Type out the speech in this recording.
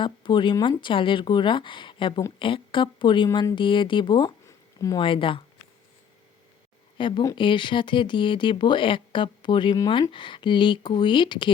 Cup পরিমাণ চালের গুঁড়া এবং 1 কাপ পরিমাণ দিয়ে দিব ময়দা এবং এর সাথে দিয়ে দিব 1 কাপ পরিমাণ লিকুইড।